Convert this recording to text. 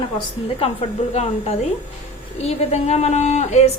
మనకు వస్తుంది, కంఫర్టబుల్గా ఉంటుంది. ఈ విధంగా మనం.